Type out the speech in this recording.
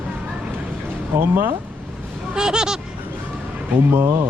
엄마? 엄마.